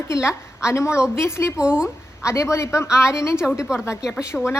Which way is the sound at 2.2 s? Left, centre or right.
Left.